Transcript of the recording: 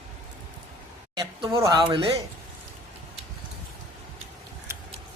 এত বড় হা মেলে।